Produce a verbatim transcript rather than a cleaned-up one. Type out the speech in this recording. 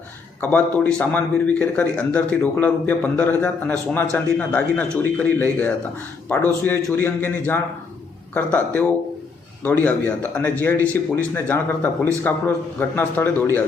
કબાટ તોડી સામાન વેરવિખેર કરી અંદરથી રોકડા રૂપિયા પંદર હજાર અને સોના ચાંદીના દાગીના ચોરી કરી લઈ ગયા હતા. પાડોશીઓએ ચોરી અંગેની જાણ કરતા તેઓ દોડી આવ્યા હતા અને જીઆઈડીસી પોલીસને જાણ કરતા પોલીસ કાફલો ઘટના સ્થળે દોડી આવ્યો.